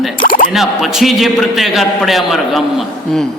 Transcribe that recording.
અને એના પછી જે પ્રત્યાઘાત પડ્યા અમારા ગામમાં.